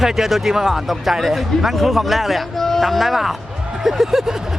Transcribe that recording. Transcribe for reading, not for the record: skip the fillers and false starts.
เคยเจอตัวจริงมาก่อนตกใจเลยนั่นคู่คำแรกเลยอะจำได้เปล่า?